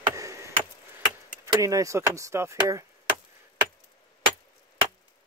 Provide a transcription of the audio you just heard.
Pretty nice looking stuff here.